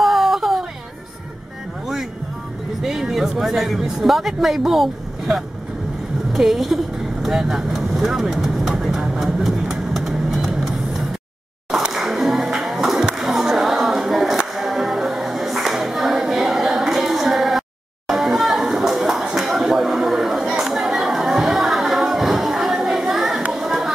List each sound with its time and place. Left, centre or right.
0.0 s a sound: centre
2.8 s a woman's voice: centre
7.2 s vehicle: centre
11.7 s music: centre
23.5 s chatter: centre